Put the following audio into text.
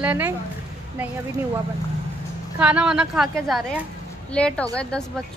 नहीं नहीं, अभी नहीं हुआ बंद। खाना वाना खा के जा रहे हैं, लेट हो गए, 10 बज।